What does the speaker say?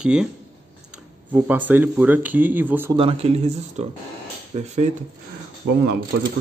Aqui, vou passar ele por aqui e vou soldar naquele resistor. Perfeito? Vamos lá, vou fazer o